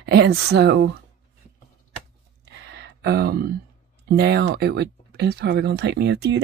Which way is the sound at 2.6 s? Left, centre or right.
Right.